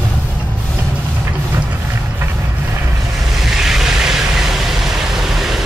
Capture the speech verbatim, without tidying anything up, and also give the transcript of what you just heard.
(no speech)